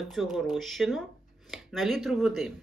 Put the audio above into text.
Цього розчину на літру води.